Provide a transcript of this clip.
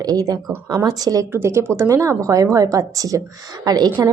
এই দেখো, আমার ছেলে একটু দেখে প্রথমে না ভয় ভয় পাচ্ছিল। আর এখানে।